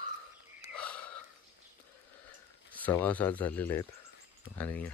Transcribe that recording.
7:15 झालेले आहेत आणि.